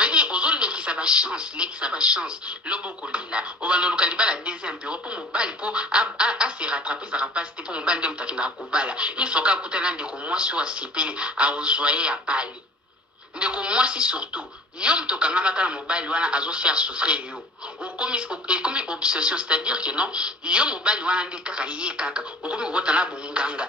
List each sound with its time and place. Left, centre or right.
0.0 s speech: centre